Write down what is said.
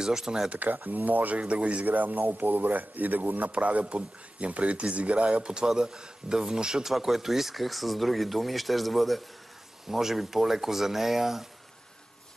Изобщо не е така. Можех да го изиграя много по-добре и да го направя, имам предвид изиграя, по това да внуша това, което исках с други думи и щеше да бъде, може би, по-леко за нея.